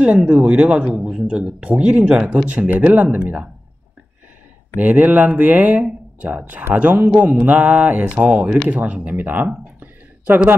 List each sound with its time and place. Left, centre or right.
0.0 s speech: right
4.7 s speech: right
9.8 s a sound: right